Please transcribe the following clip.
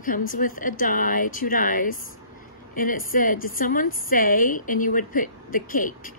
Comes with a die, two dies, and it said, did someone say, and you would put the cake.